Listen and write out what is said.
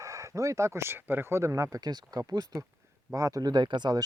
Ну і також переходимо на пекінську капусту. Багато людей казали,